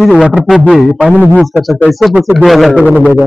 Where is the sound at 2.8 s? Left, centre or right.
Left.